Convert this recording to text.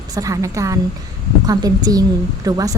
สถานการณ์ความเป็นจริง หรือว่า